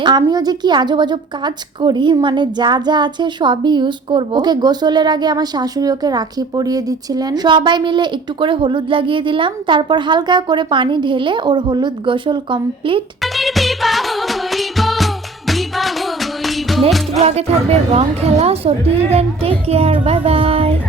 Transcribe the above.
আমিও যে কি আজব আজব কাজ করি, মানে যা যা আছে সবই ইউজ করব। ওকে গোসলের আগে আমার শাশুড়ি ওকে রাখি পরিয়ে দিচ্ছিলেন। সবাই মিলে একটু করে হলুদ লাগিয়ে দিলাম, তারপর হালকা করে পানি ঢেলে ওর হলুদ গোসল কমপ্লিট। বিবাহ হইব, বিবাহ হইব। নেক্সট ব্লগে থাকবে রং খেলা। So till then take care, bye bye.